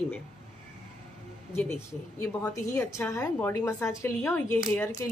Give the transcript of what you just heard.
में। ये देखिए, ये बहुत ही अच्छा है बॉडी मसाज के लिए और ये हेयर के।